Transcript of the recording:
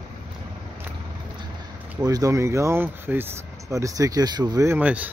Hoje domingão, fez parecer que ia chover, mas